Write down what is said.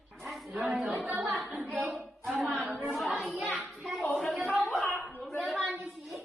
走啊！哎，妈，哎呀，我要帮你洗。